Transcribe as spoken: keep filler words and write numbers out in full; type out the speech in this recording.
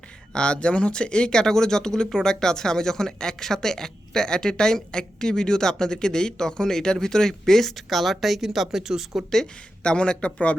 আর যেমন হচ্ছে এই ক্যাটাগরি যতগুলি প্রোডাক্ট আছে, আমি যখন একসাথে একটা at a time একটি ভিডিওতে আপনাদেরকে দেই, তখন এটার ভিতরে বেস্ট কালারটাই কিন্তু আপনি চুজ করতে তেমন একটা প্রবলেম।